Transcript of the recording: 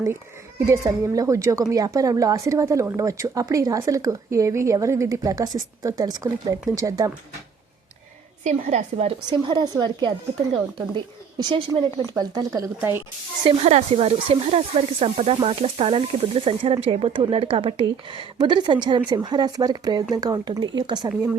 ఇదే సమయంలో ఉద్యోగం, వ్యాపారంలో ఆశీర్వాదాలు ఉండవచ్చు. అప్పుడు ఈ రాశులకు ఏవి ఎవరి విధి ప్రకాశిస్తుందో తెలుసుకునే ప్రయత్నం చేద్దాం. సింహరాశి వారు. సింహరాశి వారికి అద్భుతంగా ఉంటుంది. విశేషమైనటువంటి ఫలితాలు కలుగుతాయి. సింహరాశి వారికి సంపద, మాటల స్థానానికి బుధుడు సంచారం చేయబోతూ ఉన్నాడు కాబట్టి బుధుడి సంచారం సింహరాశి వారికి ప్రయోజనంగా ఉంటుంది. ఈ యొక్క సమయంలో.